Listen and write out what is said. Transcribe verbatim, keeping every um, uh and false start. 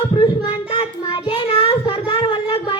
पुरुष मानतात. माझे नाव सरदार वल्लभभाई.